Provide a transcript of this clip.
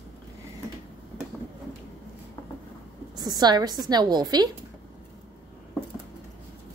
So Cyrus is now Wolfie.